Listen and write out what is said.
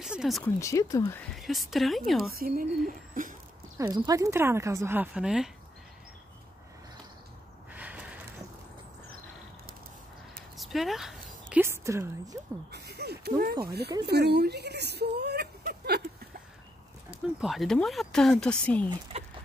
Eles não estão escondidos? Que estranho. Em cima ele não... Ah, eles não podem entrar na casa do Rafa, né? Espera. Que estranho. Não pode, que eles Por onde que eles foram? Não pode demorar tanto assim.